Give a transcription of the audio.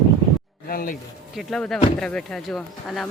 લઈ. કેટલા બધા વાંદરા બેઠા જો અને.